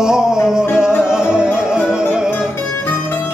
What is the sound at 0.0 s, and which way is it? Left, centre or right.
Music, centre.